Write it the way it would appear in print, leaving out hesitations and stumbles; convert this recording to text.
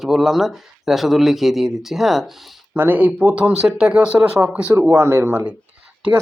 বললাম না, এটা শুধু লিখিয়ে দিয়ে দিচ্ছি। হ্যাঁ, মানে এই প্রথম সেটটাকে হচ্ছিল সব কিছুর ওয়ানের মালিক, ঠিক আছে।